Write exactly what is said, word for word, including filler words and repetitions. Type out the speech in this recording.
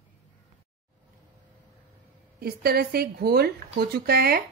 इस तरह से घोल हो चुका है।